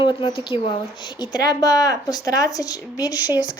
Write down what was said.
От на такі от. І треба постаратися більше яскравіше.